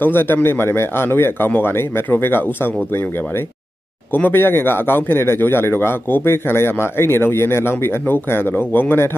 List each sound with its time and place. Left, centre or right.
0.0 s speech: left